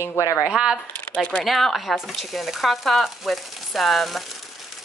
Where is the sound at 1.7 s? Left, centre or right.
Centre.